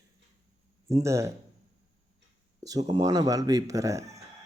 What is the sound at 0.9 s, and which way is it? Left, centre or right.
Speech, centre.